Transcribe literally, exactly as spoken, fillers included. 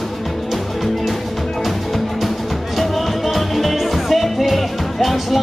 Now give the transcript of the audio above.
She was born in Mississippi, and she